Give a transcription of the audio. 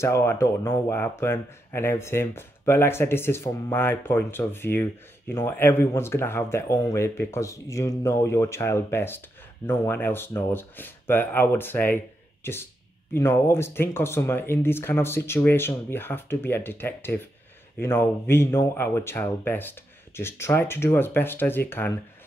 Say, oh, I don't know what happened and everything. But like I said, this is from my point of view. You know, everyone's gonna have their own way because you know your child best. No one else knows. But I would say, just, you know, always think of someone in these kind of situations. We have to be a detective. You know, we know our child best. Just try to do as best as you can.